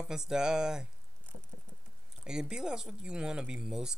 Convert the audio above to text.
Must die. Okay, Pilaf's what you want to be most